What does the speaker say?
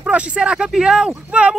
Frosch será campeão. Vamos!